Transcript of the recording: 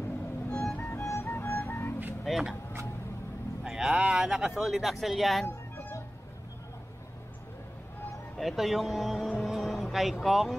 Ayan na. Ayan, naka-solid axle yan. Ito yung kay Kong.